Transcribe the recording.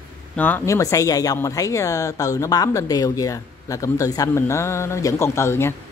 Nó nếu mà xây vài vòng mà thấy từ nó bám lên đều gì là cụm từ xanh mình nó vẫn còn từ nha.